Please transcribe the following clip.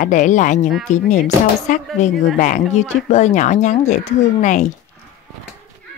Để lại những kỷ niệm sâu sắc về người bạn YouTuber nhỏ nhắn dễ thương này.